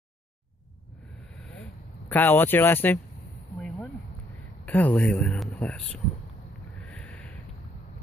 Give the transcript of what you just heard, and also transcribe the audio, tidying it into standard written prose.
Kyle, what's your last name? Leyland. Kyle Leyland on the last one.